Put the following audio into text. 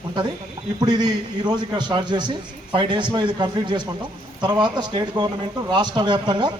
ఉంటుంది. ఇప్పుడు ఇది ఈ రోజు ఇక్కడ స్టార్ట్ చేసి 5 డేస్లో ఇది కంప్లీట్ చేసుకుంటాం. తర్వాత స్టేట్ గవర్నమెంట్ రాష్ట్ర వ్యాప్తంగా.